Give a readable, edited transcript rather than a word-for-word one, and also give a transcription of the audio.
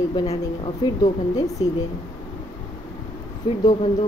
एक बना देंगे और फिर 2 फंदे सीधे, फिर 2 फंदों।